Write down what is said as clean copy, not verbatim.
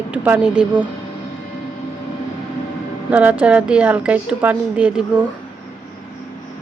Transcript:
একটু পানি দিব। নাড়াচাড়া দিয়ে হালকা একটু পানি দিয়ে দিব।